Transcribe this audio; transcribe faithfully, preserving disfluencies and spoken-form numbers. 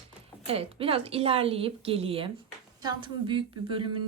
Evet, biraz ilerleyip geleyim. Çantamın büyük bir bölümünü